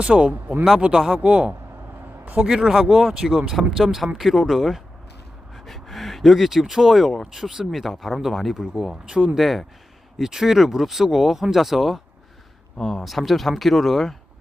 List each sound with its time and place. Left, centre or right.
0.0 s speech: right
0.9 s speech: centre
1.2 s speech: right
2.2 s a man's voice: right
2.5 s speech: centre
9.0 s speech: centre
9.4 s speech: centre
12.8 s speech: centre